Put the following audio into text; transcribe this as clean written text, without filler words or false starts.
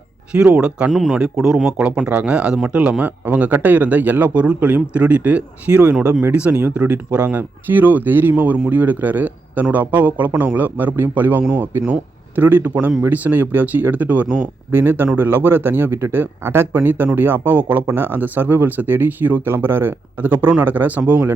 ஹீரோவோட கண்ணு முன்னாடி கொடூரமாக கொலை பண்ணுறாங்க. அது மட்டும் இல்லாமல் அவங்க கிட்ட இருந்த எல்லா பொருட்களையும் திருடிட்டு ஹீரோயினோட மெடிசனையும் திருடிட்டு போகிறாங்க. ஹீரோ தைரியமாக ஒரு முடிவு எடுக்கிறாரு. தன்னோட அப்பாவை கொலை பண்ணவங்கள மறுபடியும் பழி வாங்கணும் அப்படின்னும், திருடிட்டு போன மெடிசனை எப்படியாச்சும் எடுத்துகிட்டு வரணும் அப்படின்னு தன்னோட லவ்வரை தனியாக விட்டுட்டு அட்டாக் பண்ணி தன்னுடைய அப்பாவை கொலை பண்ண அந்த சர்வைவல்ஸை தேடி ஹீரோ கிளம்புறாரு. அதுக்கப்புறம் நடக்கிற சம்பவங்கள்.